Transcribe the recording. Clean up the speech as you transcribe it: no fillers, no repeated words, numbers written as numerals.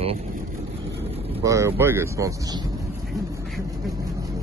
Nu. Baigais monstrs.